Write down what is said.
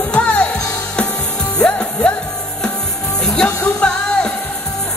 ไป เย้เย้ ยกขึ้นไป。